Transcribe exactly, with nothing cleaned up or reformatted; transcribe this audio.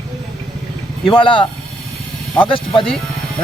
ఇవాళ ఆగస్టు పది.